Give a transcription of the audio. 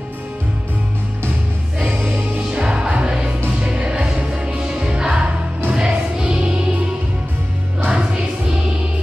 Sejdi tiše a pak hledě spíše, kde večer se píše, že tak bude sníh, loňský sníh.